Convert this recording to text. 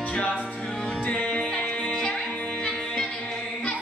Just today. Carrots and spinach.